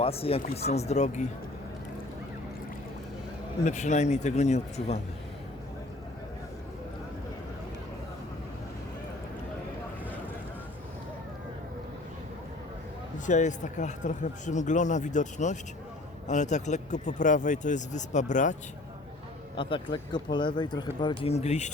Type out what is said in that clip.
Hałasy jakieś są z drogi. My przynajmniej tego nie odczuwamy. Dzisiaj jest taka trochę przymglona widoczność, ale tak lekko po prawej to jest wyspa Brać, a tak lekko po lewej trochę bardziej mgliście.